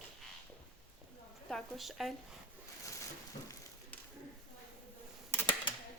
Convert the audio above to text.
Також L.